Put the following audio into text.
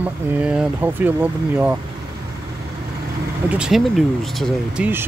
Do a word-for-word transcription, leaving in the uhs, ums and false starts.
And hopefully you're loving your entertainment news today. D.